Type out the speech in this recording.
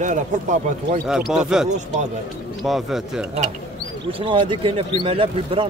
لا لا، في ال bavette white. Bavette. Bavette. Bavette. وشنو هذه كاينه في الملا في ال brun.